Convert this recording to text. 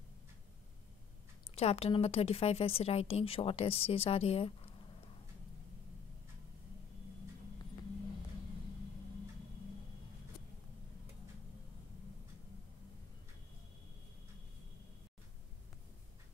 Chapter number 35, essay writing, short essays are here.